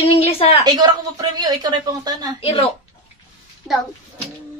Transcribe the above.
In English sa Ikaw ra ko mo premyo, ikaw ra pangutana. Iro. Dog.